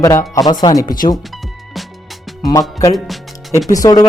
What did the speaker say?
അവസാനിപ്പിച്ചു. മക്കൾ എപ്പിസോഡുകൾ.